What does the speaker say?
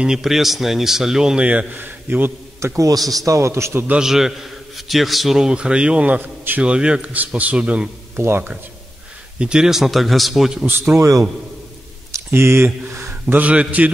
Не пресные, не соленые. И вот такого состава, то что даже в тех суровых районах человек способен плакать. Интересно, так Господь устроил. И даже те